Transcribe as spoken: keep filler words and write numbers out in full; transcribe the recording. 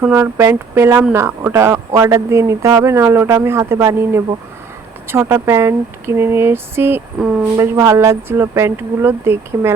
আর pant পেলাম না, ওটা অর্ডার দিয়ে নিতে হবে, নাহলে ওটা আমি হাতে বানিয়ে নেব। ছটা প্যান্ট কিনে নিয়ে এসেছি। বেশ ভালো লাগছিলো প্যান্টগুলো দেখে।